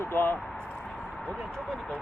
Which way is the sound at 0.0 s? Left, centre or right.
Left.